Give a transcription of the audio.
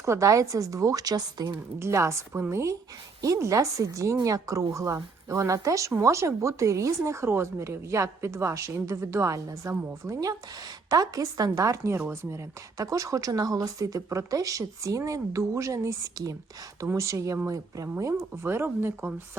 Складається з двох частин: для спини і для сидіння кругла. Вона теж може бути різних розмірів, як під ваше індивідуальне замовлення, так і стандартні розміри. Також хочу наголосити про те, що ціни дуже низькі, тому що є ми прямим виробником.